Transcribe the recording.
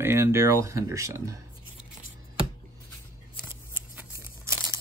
And Darrell Henderson.